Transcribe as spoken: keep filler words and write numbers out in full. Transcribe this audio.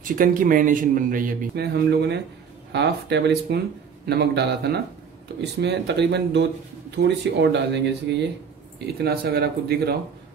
Chicken की marination बन रही है अभी। इसमें हम लोगों ने half table spoon नमक डाला था ना, तो इसमें तकरीबन दो थोड़ी सी और डाल देंगे, जैसे कि ये इतना सा अगर आपको दिख रहा हो।